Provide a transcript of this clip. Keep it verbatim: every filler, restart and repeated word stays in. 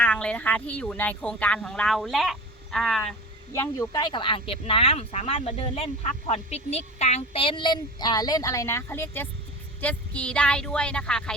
างเลยนะคะที่อยู่ในโครงการของเราและอ่ายังอยู่ใกล้กับอ่างเก็บน้ำสามารถมาเดินเล่นพักผ่อนปิกนิกกางเต็นท์เล่นอ่าเล่นอะไรนะเขาเรียกเจ็ตเจ็ตสกีได้ด้วยนะคะใคร